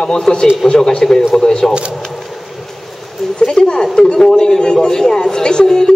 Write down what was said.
もう少しご紹介してくれることでしょう。それでは、ドグマスペシャル。